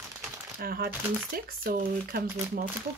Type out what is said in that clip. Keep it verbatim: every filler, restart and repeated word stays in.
Uh, hot glue sticks. So it comes with multiple.